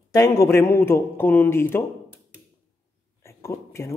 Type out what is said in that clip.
Tengo premuto con un dito, ecco, piano.